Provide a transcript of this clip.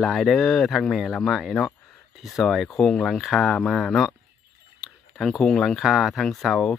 ຫຼາຍໆເດີ ທາງແມ່ລະໄມ້ເນາະ ທີ່ຊ່ອຍໂຄງຫຼັງຄາມາເນາະ ທັງໂຄງຫຼັງຄາ ທັງເສົາ.